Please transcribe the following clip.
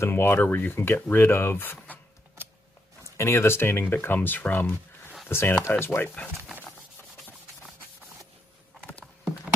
And water where you can get rid of any of the staining that comes from the sanitized wipe.